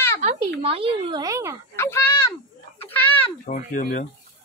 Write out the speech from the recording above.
Ăn thì nói như người ấy nhỉ? Ăn tham. Ăn tham. Cho con kia miếng.